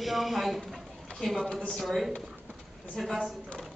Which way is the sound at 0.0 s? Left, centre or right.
Centre.